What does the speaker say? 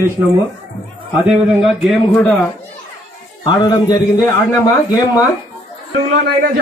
చేసినాము. అదేవిధంగా గేమ్ కూడా ఆడడం జరిగింది. ఆడినామా గేమ్? తెలుగులోనైనా.